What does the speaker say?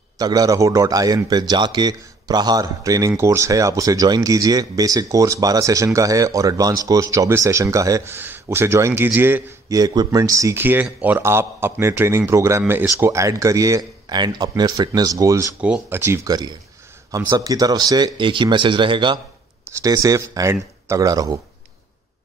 tagdaraho.in पे जाके प्रहार ट्रेनिंग कोर्स है, आप उसे ज्वाइन कीजिए। Basic course 12 session का है और advance course 24 session का है, उसे ज्वाइन कीजिए, ये इक्विपमेंट सीखिए और आप अपने ट्रेनिंग प्रोग्राम में इसको ऐड करिए एंड अपने फिटनेस गोल्स को अचीव करिए। हम सब की तरफ से एक ही मैसेज रहेगा, stay safe and तगड़ा रहो।